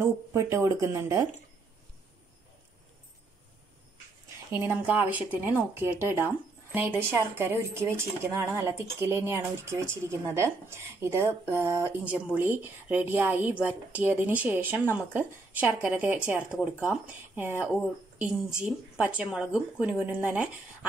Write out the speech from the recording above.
ഉപ്പിട്ട് കൊടുക്കുന്നുണ്ട്. ഇനി നമുക്ക് ആവശ്യത്തിന് നോക്കിയിട്ട് ഇടാം. പിന്നെ ഇത് ശർക്കര ഉരുക്കി വെച്ചിരിക്കുന്നതാണ്. നല്ല തിക്കിൽ തന്നെയാണ് ഉരുക്കി വെച്ചിരിക്കുന്നത്. ഇത് ഇഞ്ചമ്പുളി റെഡിയായി വറ്റിയതിന് ശേഷം നമുക്ക് ശർക്കര ചേർത്ത് കൊടുക്കാം. ഇഞ്ചിയും പച്ചമുളകും കുനുകുനും തന്നെ.